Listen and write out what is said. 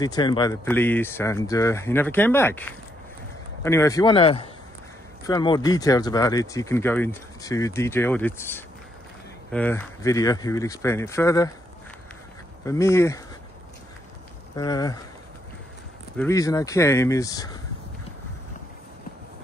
Detained by the police, and he never came back. Anyway, if you want more details about it, you can go into DJ Audit's video. He will explain it further. For me, the reason I came is